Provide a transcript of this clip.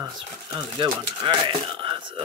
That was a good one. All right.